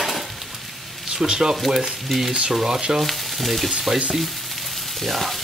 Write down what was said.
Switch it up with the sriracha to make it spicy. Yeah.